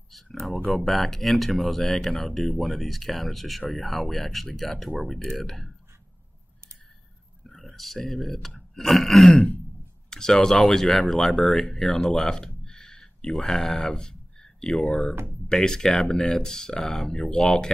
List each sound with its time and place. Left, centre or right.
0.1 s speech: centre
7.4 s speech: centre
9.3 s speech: centre